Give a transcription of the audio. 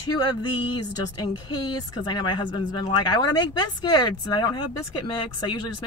Two of these just in case, because I know my husband's been like, I want to make biscuits and I don't have biscuit mix. I usually just